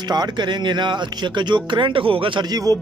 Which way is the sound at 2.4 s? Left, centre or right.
Right.